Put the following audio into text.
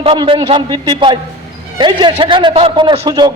Pension বৃদ্ধি পায়, এই যে সেখানে তার কোনো সুযোগ।